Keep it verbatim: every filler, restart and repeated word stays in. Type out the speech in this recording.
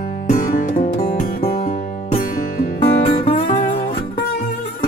(no speech)